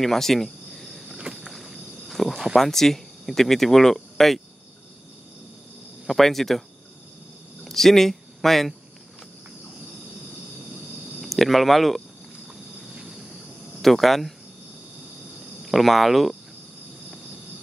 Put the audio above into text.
Ini masih nih. Tuh, apaan sih? Ngintip-ngintip dulu. Hei. Ngapain sih tuh? Sini, main. Jangan malu-malu. Tuh kan. Malu-malu.